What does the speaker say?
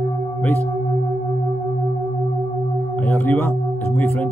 ¿Veis? Ahí arriba es muy diferente.